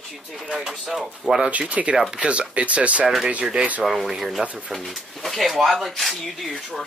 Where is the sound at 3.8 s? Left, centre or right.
Centre.